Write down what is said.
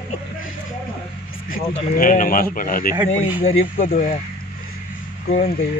नमाज पढ़ा दी। नहीं, गरीब को धोया कौन।